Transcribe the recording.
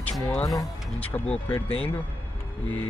Último ano a gente acabou perdendo e